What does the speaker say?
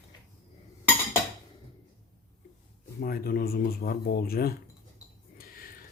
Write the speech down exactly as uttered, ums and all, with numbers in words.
Maydanozumuz var bolca.